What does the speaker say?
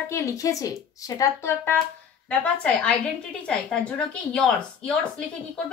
কে লিখেছে সেটার তো একটা ব্যাপার চাই, আইডেন্টিটি চাই, তার জন্য কি ইয়র্স, ইয়র্স লিখে কি করবে?